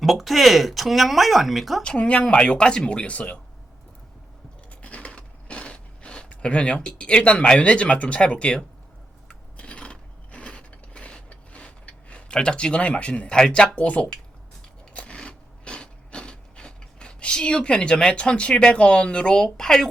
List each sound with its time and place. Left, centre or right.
0.0 s speech: centre
1.8 s speech: left
4.7 s a sound: left
7.6 s speech: left
9.6 s mechanisms: left
13.7 s speech: left
14.9 s a sound: left